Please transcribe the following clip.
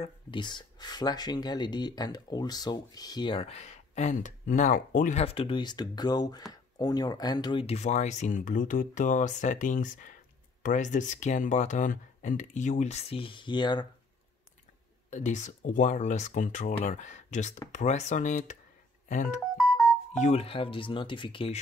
This flashing LED, and also here. And now all you have to do is to go on your Android device in Bluetooth settings, press the scan button, and you will see here this wireless controller. Just press on it and you will have this notification.